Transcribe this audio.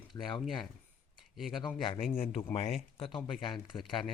แล้วเนี่ย A ก็ต้องอยากได้เงินถูกไหม ก็ต้องไปการเกิดการ